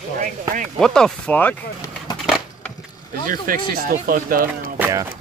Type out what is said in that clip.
What the fuck? Is your fixie still fucked up? Yeah.